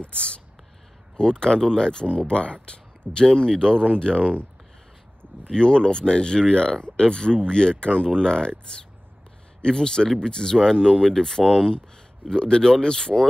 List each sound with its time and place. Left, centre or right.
0.0 s speech: left
5.5 s speech: centre